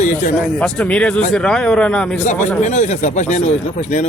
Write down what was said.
చేశాను. ఫస్ట్ మీరే చూసిర్రా, ఎవరైనా మీకు? సార్, ఫస్ట్ నేనే చూసిన సార్, ఫస్ట్ నేను చూసిన, ఫస్ట్ నేను.